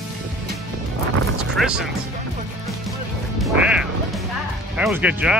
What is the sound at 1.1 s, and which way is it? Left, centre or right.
Music, right.